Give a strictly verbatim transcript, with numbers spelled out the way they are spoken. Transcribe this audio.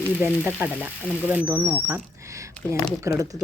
ഈ വെന്ത കടല നമുക്ക് വെന്തോന്ന് നോക്കാം. അപ്പോൾ ഞാൻ കുക്കറെടുത്ത്.